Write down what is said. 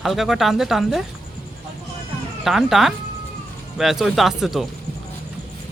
হালকা করে টান দে, টান দে, টান টান, ব্যাস ওই তো আসছে তো।